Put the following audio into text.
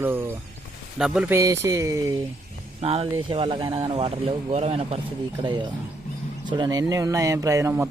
డబ్బులు పే చేసి స్నానాలు చేసే వాళ్ళకైనా కానీ వాటర్ లేవు. ఘోరమైన పరిస్థితి ఇక్కడ. చూడండి, ఎన్ని ఉన్నా ఏం ప్రయోజనం.